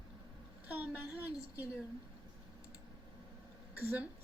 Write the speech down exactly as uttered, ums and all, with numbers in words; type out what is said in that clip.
Tamam, ben hemen gidip geliyorum. Kızım.